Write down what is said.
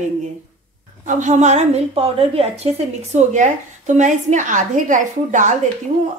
अब हमारा milk powder भी अच्छे से मिक्स हो गया है, तो मैं इसमें आधे ड्राई फ्रूट डाल देती हूँ।